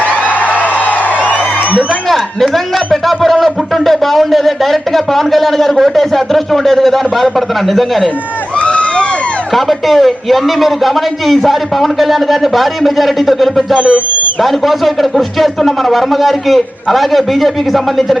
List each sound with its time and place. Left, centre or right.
0.1 s a sound: left
0.6 s music: left
2.0 s a man's voice: centre
8.5 s a sound: left
9.5 s a man's voice: centre
13.7 s speech: right
14.4 s a man's voice: centre